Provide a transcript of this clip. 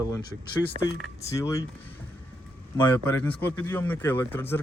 Салончик чистий, цілий. Має передні склопідйомники, електродзеркала.